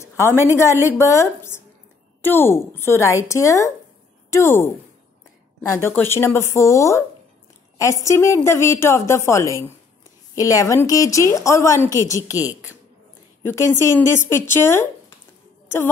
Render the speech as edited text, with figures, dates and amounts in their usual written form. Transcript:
How many garlic bulbs? 2. So write here 2. Now the question number 4. Estimate the weight of the following. 11 kg or 1 kg cake. You can see in this picture, it's a